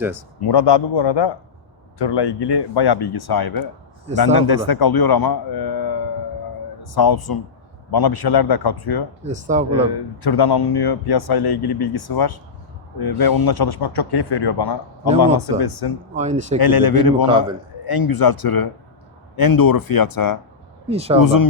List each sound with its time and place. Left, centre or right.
0.3 s a man's voice: left
9.2 s speech: centre
10.2 s speech: left
16.1 s speech: centre
16.6 s speech: left
20.9 s speech: centre
21.2 s speech: left